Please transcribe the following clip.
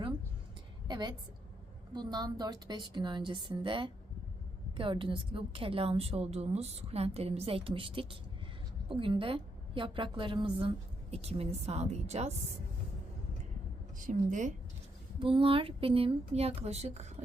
Evet, bundan 4-5 gün öncesinde gördüğünüz gibi bu kelle almış olduğumuz sukulentlerimizi ekmiştik. Bugün de yapraklarımızın ekimini sağlayacağız. Şimdi bunlar benim yaklaşık